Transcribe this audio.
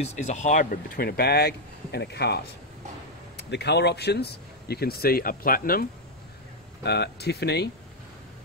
Is a hybrid between a bag and a cart. The color options, you can see a platinum, Tiffany,